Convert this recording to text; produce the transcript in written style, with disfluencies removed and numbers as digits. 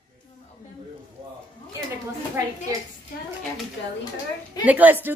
Here, Nicholas is ready. Here. Here. Belly hurt. Nicholas, do.